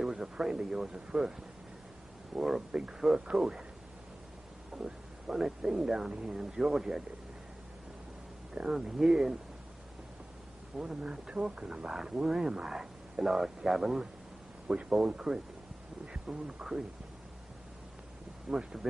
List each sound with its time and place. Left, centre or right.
0.0 s speech: centre
2.3 s speech: centre
4.7 s speech: centre
8.5 s speech: centre
10.8 s speech: centre
14.7 s speech: right
18.5 s speech: centre